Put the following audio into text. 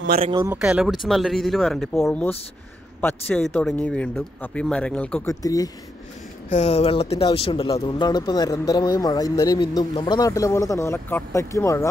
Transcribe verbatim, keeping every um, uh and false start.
മരങ്ങളുമൊക്കെ ഇല പിടിച്ച് നല്ല രീതിയിൽ വരണ്ട്. ഇപ്പോൾ ഓൾമോസ്റ്റ് പച്ചയായി തുടങ്ങി വീണ്ടും. അപ്പോൾ ഈ മരങ്ങൾക്കൊക്കെ ഇത്തിരി വെള്ളത്തിന്റെ ആവശ്യമുണ്ടല്ലോ. അതുകൊണ്ടാണ് ഇപ്പോൾ നിരന്തരമായി മഴ. ഇന്നലെയും ഇന്നും നമ്മുടെ നാട്ടിലെ പോലെ തന്നെ നല്ല കട്ടയ്ക്ക് മഴ.